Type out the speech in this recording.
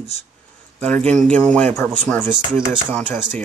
That are getting given away at PurpleSmurf is through this contest here.